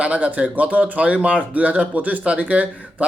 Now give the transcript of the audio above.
জানা গেছে, গত 6 মার্চ 2025 তারিখে।